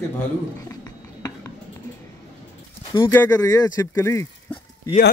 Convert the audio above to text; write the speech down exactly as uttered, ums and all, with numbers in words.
भालू, तू क्या कर रही है छिपकली? ये।